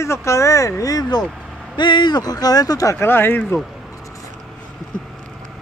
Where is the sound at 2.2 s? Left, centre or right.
Left.